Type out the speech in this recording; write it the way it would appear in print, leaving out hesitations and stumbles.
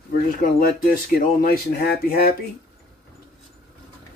We're just going to let this get all nice and happy, happy.